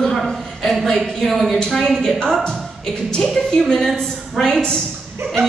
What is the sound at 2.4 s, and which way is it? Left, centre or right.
Speech, left.